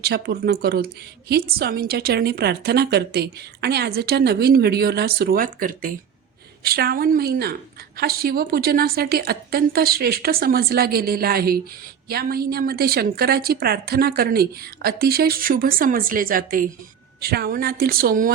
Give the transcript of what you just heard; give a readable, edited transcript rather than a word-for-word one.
इच्छा पूर्ण करोत हीच स्वामींच्या चरणी प्रार्थना करते आणि आजच्या नवीन व्हिडिओला सुरुवात करते. श्रावण महिना हा शिवपूजनासाठी अत्यंत श्रेष्ठ समजला गेलेला आहे. या महिन्यामध्ये शंकराची प्रार्थना करणे अतिशय शुभ समजले जाते. श्रावणातील सोमवार.